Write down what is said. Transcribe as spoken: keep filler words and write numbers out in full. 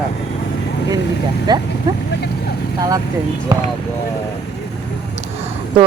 গেঞ্জিটা দেখ, colour change. তো।